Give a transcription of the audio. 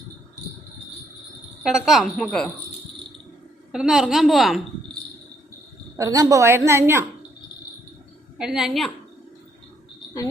കിടക്കാം നമുക്ക്. കിടന്ന് ഉറങ്ങാൻ പോവാം, ഉറങ്ങാൻ പോവാം. വരുന്ന അഞ്ഞോ, വരുന്ന അഞ്ഞോ.